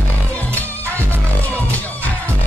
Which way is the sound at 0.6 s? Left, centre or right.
Left.